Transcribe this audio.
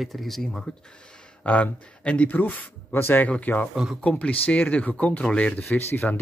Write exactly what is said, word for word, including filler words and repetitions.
Gezien, maar goed. Um, en die proef was eigenlijk, ja, een gecompliceerde, gecontroleerde versie van